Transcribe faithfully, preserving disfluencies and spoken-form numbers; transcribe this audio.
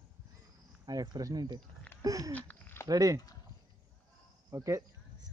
ఆ ఎక్స్ప్రెషన్ ఏంటి? Ready? Okay.